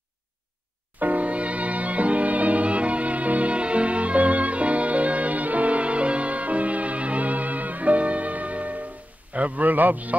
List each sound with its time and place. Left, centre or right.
0.9 s music: right
9.3 s a man's voice: right